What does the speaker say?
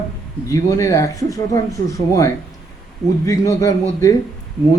জীবনের 100% সময় উদ্বিগ্নতার মধ্যে মন।